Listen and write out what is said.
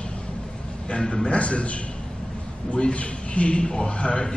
And the message which he or her.